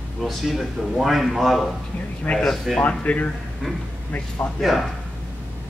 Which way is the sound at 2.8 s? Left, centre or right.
Left.